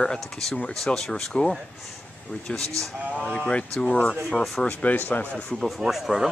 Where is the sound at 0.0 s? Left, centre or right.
Centre.